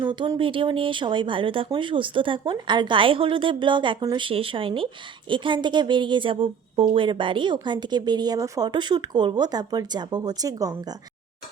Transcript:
নতুন ভিডিও নিয়ে। সবাই ভালো থাকুন, সুস্থ থাকুন। আর গায়ে হলুদের ব্লগ এখনও শেষ হয়নি। এখান থেকে বেরিয়ে যাব বউয়ের বাড়ি, ওখান থেকে বেরিয়ে আবার ফটোশ্যুট করব, তারপর যাব হচ্ছে গঙ্গা।